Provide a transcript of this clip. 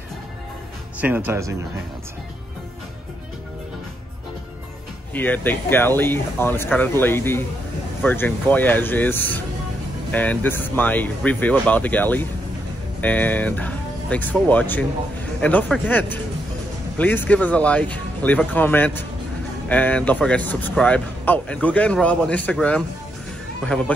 Sanitizing your hands. Here at the galley on Scarlet Lady, Virgin Voyages. And this is my review about the galley. And thanks for watching. And don't forget, please give us a like, leave a comment, and don't forget to subscribe. Oh, and Guga and Rob on Instagram. We have a bunch.